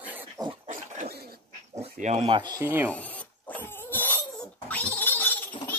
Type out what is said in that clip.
Esse é um machinho.